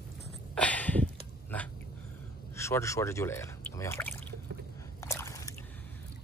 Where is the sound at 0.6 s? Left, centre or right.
Centre.